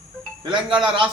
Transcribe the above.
Telangana రాష్ట్ర.